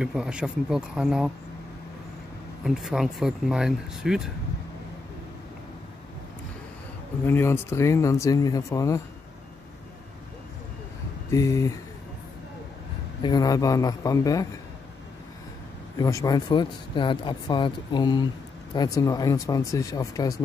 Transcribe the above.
Über Aschaffenburg, Hanau und Frankfurt-Main Süd. Und wenn wir uns drehen, dann sehen wir hier vorne die Regionalbahn nach Bamberg über Schweinfurt. Der hat Abfahrt um 13:21 Uhr auf Gleis